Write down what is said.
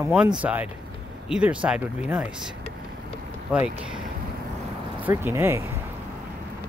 One side. Either side would be nice. Like, freaking A.